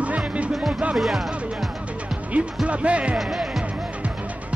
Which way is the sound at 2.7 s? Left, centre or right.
Centre.